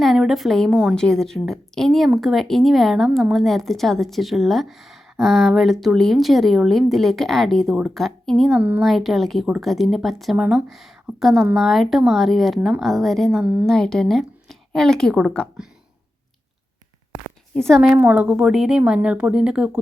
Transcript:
ഞാനിവിടെ flame on ചെയ്തിട്ടുണ്ട്. ഇനി വേണം നമ്മൾ നേരത്തെ ചതച്ചിട്ടുള്ള വെളുത്തുള്ളിയും ചെറിയുള്ളിയും ഇതിലേക്ക് ആഡ് ചെയ്ത് കൊടുക്കുക. ഇനി നന്നായിട്ട് ഇളക്കി കൊടുക്കുക. അതിന്റെ പച്ചമണം ഒക്കെ നന്നായിട്ട് മാറി വരണം. അതുവരെ നന്നായിട്ട് തന്നെ ഇളക്കി കൊടുക്കാം. ഈ സമയം മുളക് പൊടിയുടെയും മഞ്ഞൾപ്പൊടിയുടെ ഒക്കെ.